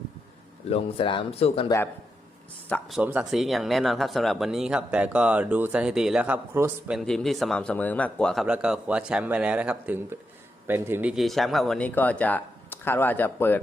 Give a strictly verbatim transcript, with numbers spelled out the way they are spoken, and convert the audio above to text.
ลงสนามสู้กันแบบ สะสมศักดิ์ศรีอย่างแน่นอนครับสำหรับวันนี้ครับ แต่ก็ดูสถิติแล้วครับครูซเป็นทีมที่สม่ำเสมอมากกว่าครับ แล้วก็คว้าแชมป์ไปแล้วนะครับ ถึง เป็นถึงดีกรีแชมป์ครับวันนี้ก็จะคาดว่าจะเปิด